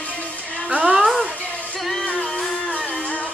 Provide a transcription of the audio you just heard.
Oh.